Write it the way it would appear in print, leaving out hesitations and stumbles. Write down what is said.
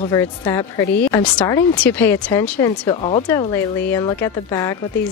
It's that pretty. I'm starting to pay attention to Aldo lately, and look at the back with these